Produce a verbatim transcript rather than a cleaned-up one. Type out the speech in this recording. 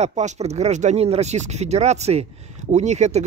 Паспорт гражданина Российской Федерации, у них это.